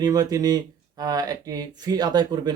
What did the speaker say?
বিনিময়ে তিনি একটি ফি আদায় করবেন।